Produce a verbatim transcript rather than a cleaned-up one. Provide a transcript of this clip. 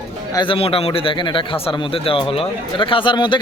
এই যে মোটামুটি দেখেন, এটা খাঁচার মধ্যে দেওয়া হলো, এটা খাঁচার মধ্যে।